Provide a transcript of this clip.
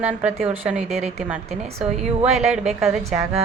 ನಾನು ಪ್ರತಿ ವರ್ಷವೂ ಇದೇ ರೀತಿ ಮಾಡ್ತೀನಿ. ಸೊ ಈ ಹೂವು ಎಲ್ಲ ಇಡಬೇಕಾದ್ರೆ ಜಾಗ.